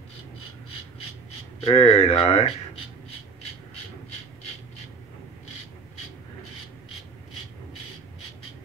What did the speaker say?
Very nice.